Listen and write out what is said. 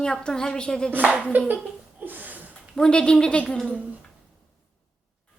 Yaptığım her bir şey dediğimde gülüyor. Bunu dediğimde de güldüm.